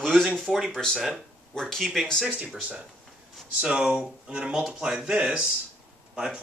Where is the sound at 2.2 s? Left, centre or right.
Right.